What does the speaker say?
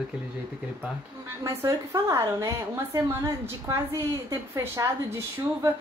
Daquele jeito, aquele parque. Mas foi o que falaram, né? Uma semana de quase tempo fechado, de chuva.